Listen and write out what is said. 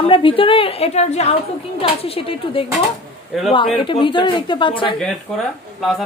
আমরা ভিতরে এটার যে আউটলুকিংটা আছে সেটা একটু দেখবো। ওয়াও, এটা ভিতরে দেখতে পাচ্ছেন গ্রেট করা, প্লাস।